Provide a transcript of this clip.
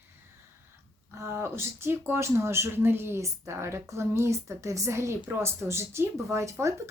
У житті кожного журналіста, рекламіста та й взагалі просто у житті бувають випадки,